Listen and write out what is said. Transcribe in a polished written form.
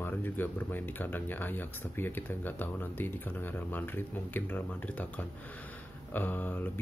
Kemarin juga bermain di kandangnya Ajax, tapi ya kita nggak tahu nanti di kandang Real Madrid mungkin Real Madrid akan lebih.